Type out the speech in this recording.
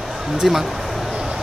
吳志文。